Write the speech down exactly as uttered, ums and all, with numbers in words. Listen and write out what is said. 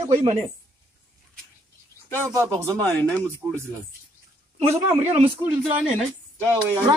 Kwa hii maneno. Tawe papa, khusomane naye musikulu silala. Musoma muriana musikuli nzilane naye. Tawe.